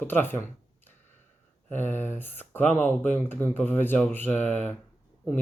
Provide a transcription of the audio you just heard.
Potrafią. Skłamałbym, gdybym powiedział, że